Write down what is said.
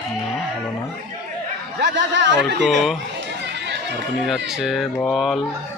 না, হলো না। অর্ক, অর্ক নিয়ে যাচ্ছে বল।